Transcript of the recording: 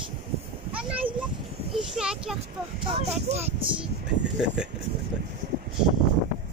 Il fait un cœur pour Tata Tati.